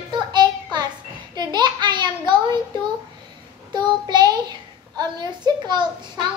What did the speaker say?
2A class. Today I am going to play a musical song.